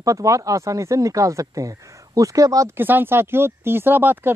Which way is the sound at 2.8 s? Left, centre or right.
Right.